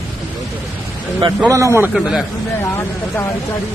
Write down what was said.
Petrol എല്ലാം മണക്കുണ്ടല്ലേ? ചാടി ചാടി.